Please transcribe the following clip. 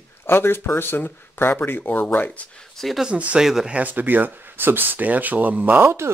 Other's person, property, or rights. See, it doesn't say that it has to be a substantial amount.